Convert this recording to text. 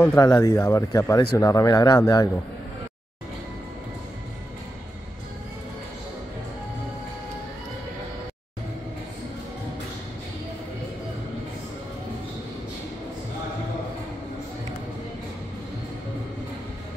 Contra la Adidas, a ver que aparece una remera grande, algo.